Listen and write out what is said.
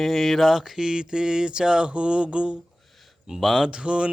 রাখিতে চাহ গো বাঁধন।